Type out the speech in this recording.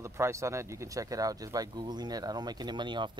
The price on it, you can check it out just by Googling it. I don't make any money off